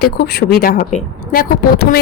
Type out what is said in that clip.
খুব সুবিধা হবে। দেখো, প্রথমে।